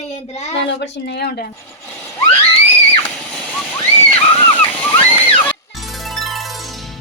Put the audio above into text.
దాని లోపల చిన్నగా ఉంటాయి.